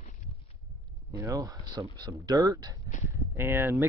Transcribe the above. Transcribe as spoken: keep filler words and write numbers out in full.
You know, some, some dirt, and mix.